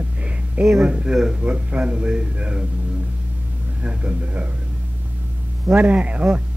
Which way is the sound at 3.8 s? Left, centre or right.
Right.